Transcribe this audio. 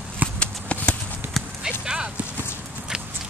Nice job.